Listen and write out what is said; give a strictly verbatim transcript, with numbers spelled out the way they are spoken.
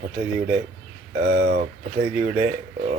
ഭട്ടതിരിയുടെ ഭട്ടതിരിയുടെ.